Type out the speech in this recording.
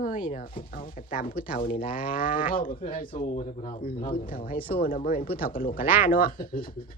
ยเนาะเอาก็ตามผู้เฒ่านี่ล่ะ ผู้เฒ่าก็คือไฮโซนะผู้เฒ่า ผู้เฒ่าไฮโซเนาะบ่แม่นผู้เฒ่ากะโหลกกะลาเนาะ